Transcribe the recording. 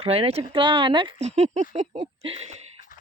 ใครนะช่างกล้านัก